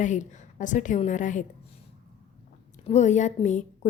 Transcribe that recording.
राहील असं ठेवणार आहेत. व यात मी.